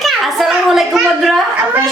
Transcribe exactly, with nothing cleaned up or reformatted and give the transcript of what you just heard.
আসসালামু আলাইকুম বন্ধুরা, আপনারা।